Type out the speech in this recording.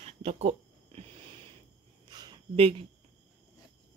Dako. Big.